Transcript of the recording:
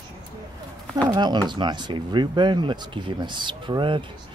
Oh, that one's nicely root bound. Let's give him a spread.